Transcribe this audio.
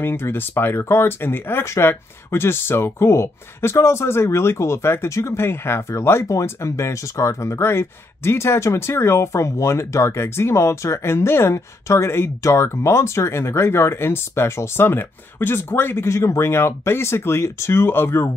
Through the spider cards in the extract, which is so cool. This card also has a really cool effect that you can pay half your life points and banish this card from the grave, detach a material from one Dark Xyz monster, and then target a dark monster in the graveyard and special summon it, which is great because you can bring out basically two of your